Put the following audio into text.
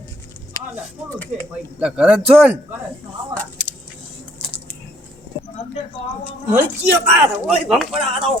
એટલે ઘરે જ છો ને? વળી ચિયો કાયા છે? ઓય ભંગ પડા.